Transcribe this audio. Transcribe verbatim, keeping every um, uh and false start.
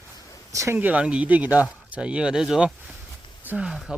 챙겨가는 게 이득이다. 자, 이해가 되죠? 자, 가.